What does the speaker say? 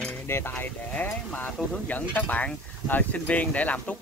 Đề tài để mà tôi hướng dẫn các bạn sinh viên để làm tốt.